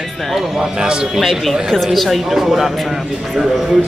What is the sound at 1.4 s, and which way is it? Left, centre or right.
A man's voice, centre.